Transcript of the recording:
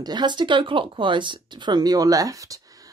It has to go clockwise from your left.